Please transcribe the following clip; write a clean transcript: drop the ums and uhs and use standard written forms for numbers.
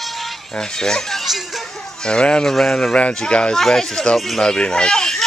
That's it. Around and round and round she goes. Where she stops, nobody knows.